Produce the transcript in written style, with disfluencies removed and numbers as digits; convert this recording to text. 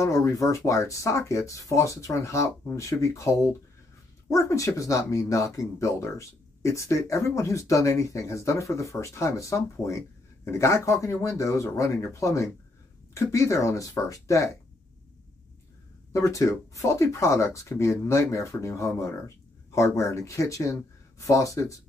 Or reverse wired sockets, faucets run hot when it should be cold. Workmanship is not me knocking builders. It's that everyone who's done anything has done it for the first time at some point, and the guy caulking your windows or running your plumbing could be there on his first day. Number two, faulty products can be a nightmare for new homeowners. Hardware in the kitchen, faucets,